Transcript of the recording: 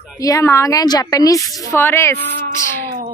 ये हम आ गए जापानीज फॉरेस्ट।